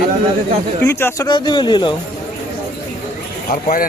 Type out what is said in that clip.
তুমি 400 টাকা দিবে, নিয়ে নাও। আর পায়রা।